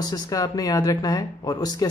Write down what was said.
का आपने याद रखना है और उसके।